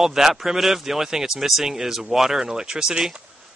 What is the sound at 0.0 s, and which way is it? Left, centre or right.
Speech, centre.